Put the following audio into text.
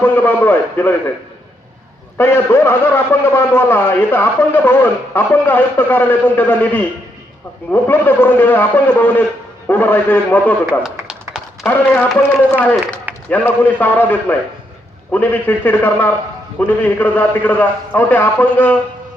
अपंग बांधव आहेत जिल्हाधिकारी साहेब, तर या 2000 अपंग बांधवाला इथं अपंग भवन, अपंग आयुक्त कार्यालयातून त्याचा निधी उपलब्ध करून देणं, अपंग भवन एक उभं राहायचं एक महत्वाचं काम. कारण हे अपंग लोक आहेत, यांना कोणी सहारा देत नाही. कुणी बी चिडचिड करणार, कुणी बी इकडे जा तिकडे जा. अहो, ते अपंग.